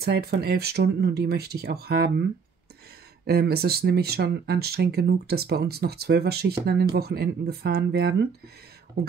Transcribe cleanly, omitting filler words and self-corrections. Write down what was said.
Zeit von 11 Stunden und die möchte ich auch haben. Es ist nämlich schon anstrengend genug, dass bei uns noch 12er-Schichten an den Wochenenden gefahren werden. Und